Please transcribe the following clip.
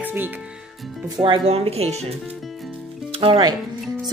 Week before I go on vacation. All right.